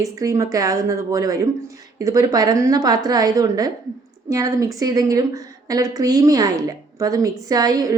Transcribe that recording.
ഐസ്ക്രീമൊക്കെ ആകുന്നത് പോലെ വരും. ഇതിപ്പോൾ ഒരു പരന്ന പാത്രം ആയതുകൊണ്ട് ഞാനത് മിക്സ് ചെയ്തെങ്കിലും നല്ലൊരു ക്രീമി ആയില്ല. അപ്പോൾ അത് മിക്സായി.